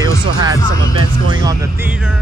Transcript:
They also had some events going on in the theater.